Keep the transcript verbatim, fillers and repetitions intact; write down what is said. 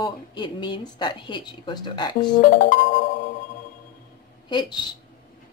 It means that h equals to x. H.